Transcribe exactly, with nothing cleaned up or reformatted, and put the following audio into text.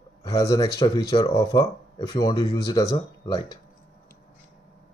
Has an extra feature of a, if you want to use it as a light.